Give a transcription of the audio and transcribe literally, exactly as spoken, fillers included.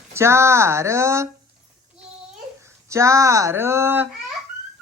चार चार.